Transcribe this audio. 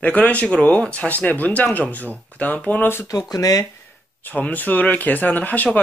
네, 그런 식으로 자신의 문장 점수, 그 다음 보너스 토큰의 점수를 계산을 하셔가지고.